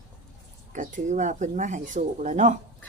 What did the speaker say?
ก็ถือว่าเพิ่นมาให้โชคแล้วเนาะ